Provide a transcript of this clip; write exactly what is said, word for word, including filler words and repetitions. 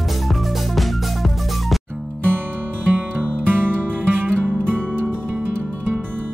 (no speech)